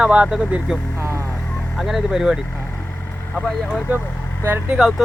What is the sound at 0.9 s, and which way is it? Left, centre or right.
Vehicle, right.